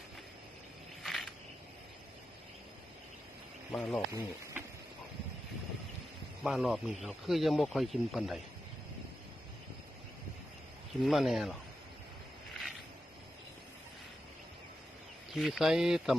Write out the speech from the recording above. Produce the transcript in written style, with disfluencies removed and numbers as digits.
มารอบนี้ มารอบนี้ก็คือยังบ่ค่อยกินปานใด กินมาแน่หรอ ขี่ใส่ตำ